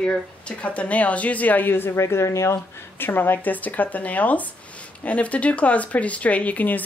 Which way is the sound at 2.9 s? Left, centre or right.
Left.